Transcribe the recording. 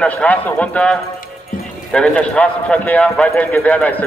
Der Straße runter, damit der Straßenverkehr weiterhin gewährleistet.